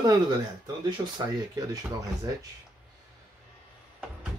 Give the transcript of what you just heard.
Galera. Então deixa eu sair aqui, ó, deixa eu dar um reset.